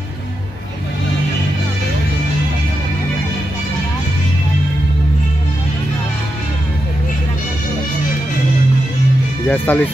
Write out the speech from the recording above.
Ya está listo.